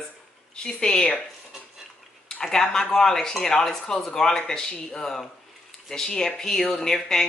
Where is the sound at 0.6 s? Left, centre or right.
Centre.